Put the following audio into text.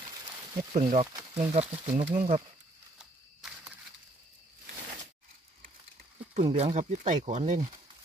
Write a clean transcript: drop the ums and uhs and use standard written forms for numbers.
เห็ดผึ้งดอกหนึ่งครับ เห็ดผึ้งนกยูงครับ เห็ดผึ้งเหลืองครับ อยู่ใต้ขอนเลยนี่